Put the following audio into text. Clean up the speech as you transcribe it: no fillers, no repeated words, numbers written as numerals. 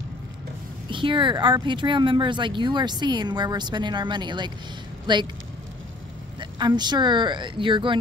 Here, our Patreon members, like, you are seeing where we're spending our money. Like, I'm sure you're going